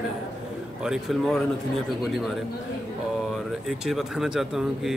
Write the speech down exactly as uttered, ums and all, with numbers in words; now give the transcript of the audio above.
है। और एक फिल्म और है नथुनिया पे गोली मारे। और एक चीज़ बताना चाहता हूँ कि।